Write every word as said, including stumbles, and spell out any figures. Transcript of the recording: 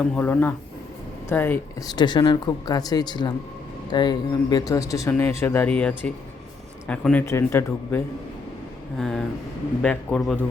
হলো না, তাই স্টেশনের খুব কাছেই ছিলাম, তাই বেথুয়া স্টেশনে এসে দাঁড়িয়ে আছি। এখনই ট্রেনটা ঢুকবে, ব্যাক করবো।